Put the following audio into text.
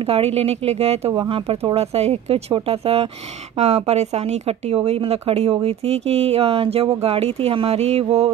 गाड़ी लेने के लिए गए तो वहाँ पर थोड़ा सा एक छोटा सा परेशानी इकट्ठी हो गई, मतलब खड़ी हो गई थी कि जब वो गाड़ी थी हमारी वो।